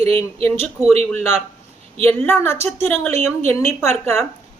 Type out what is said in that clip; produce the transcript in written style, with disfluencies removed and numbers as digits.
என்று கூறியுள்ளார். எல்லா நட்சத்திரங்களையும் எண்ணி பார்க்க.